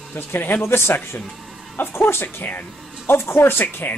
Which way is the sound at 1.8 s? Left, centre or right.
Left.